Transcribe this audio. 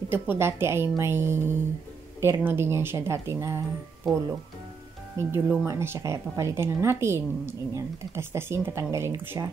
Ito po dati ay may terno din yan siya dati na polo. Medyo luma na siya kaya papalitan na natin. Ganyan. Tatastasin, tatanggalin ko siya.